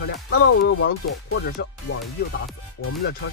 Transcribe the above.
车辆。那么我们往左或者是往右打死，我们的车。